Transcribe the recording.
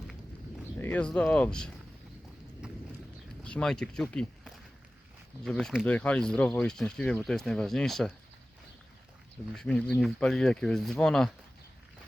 Jest dobrze. Trzymajcie kciuki, żebyśmy dojechali zdrowo i szczęśliwie, bo to jest najważniejsze. Żebyśmy nie wypalili jakiegoś dzwona.